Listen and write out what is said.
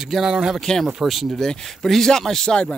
Again, I don't have a camera person today, but he's at my side right